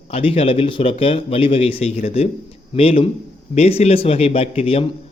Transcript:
அதிக அளவில் சுரக்க வழிவகை செய்கிறது. மேலும் பேசிலஸ் வகை பாக்டீரியம்.